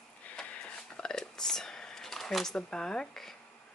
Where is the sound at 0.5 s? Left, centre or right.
Left.